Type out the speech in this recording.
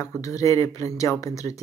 Cu durere plângeau pentru tine.